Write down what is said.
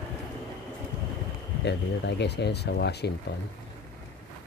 Yan, dito tayo guys ngayon sa Washington.